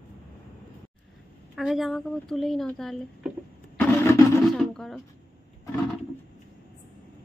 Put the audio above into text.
আগে জামা কাপড় তুলেই নাও তাহলে, তুলে নিয়ে তারপর স্নান করো।